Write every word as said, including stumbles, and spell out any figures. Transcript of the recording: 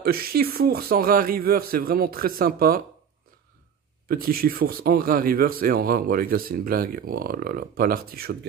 Shifours en rare reverse, c'est vraiment très sympa. Petit Shifours en rare reverse et en rare. Oh les gars, c'est une blague. Oh là là, pas l'artichaut de.